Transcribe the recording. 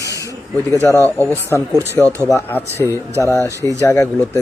ওইদিকে যারা অবস্থান করছে অথবা আছে, যারা সেই জায়গাগুলোতে।